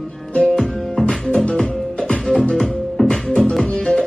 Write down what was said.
(no speech)